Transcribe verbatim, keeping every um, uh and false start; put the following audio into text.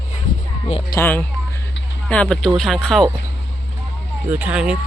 เนี่ยทาง หน้าประตูทางเข้า อยู่ทางนี้